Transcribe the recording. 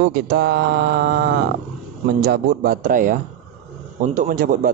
Kita mencabut baterai ya. Untuk mencabut